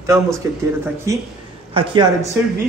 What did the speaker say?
Então a mosqueteira tá aqui. Aqui a área de serviço.